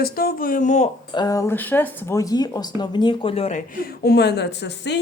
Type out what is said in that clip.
Використовуємо лише свої основні кольори. У мене це синій.